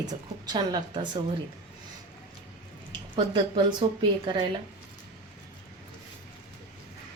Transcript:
खूप छान लागतं असं भरीत. पद्धत पण सोपी आहे करायला.